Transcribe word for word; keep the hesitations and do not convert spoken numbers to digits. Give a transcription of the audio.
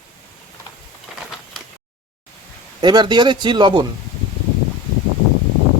এবার দিয়ে দিচ্ছি লবণ।